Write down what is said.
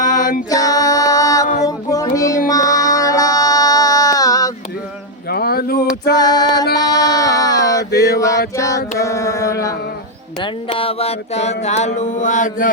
कुंकुनी माळा घालू चला देवाच्या गळा. दंडावत घालू आज.